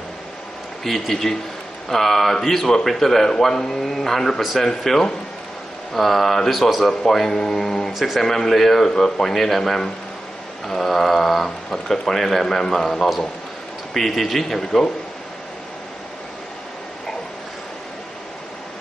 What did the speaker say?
PETG. These were printed at 100% fill. This was a 0.6 mm layer with a 0.8 mm 0.8 mm nozzle. So PETG, here we go.